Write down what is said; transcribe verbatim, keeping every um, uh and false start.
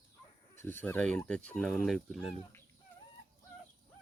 చూసారా ఎంత చిన్నగా ఉన్నాయి పిల్లలు.